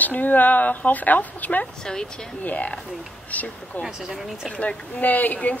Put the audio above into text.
Het is nu 10:30 volgens mij. Zoiets, ja. Ja, super cool. Ja, ze zijn nog niet Echt leuk. Nee, ik denk